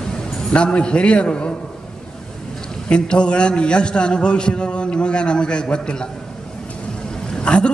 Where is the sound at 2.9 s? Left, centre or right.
Left.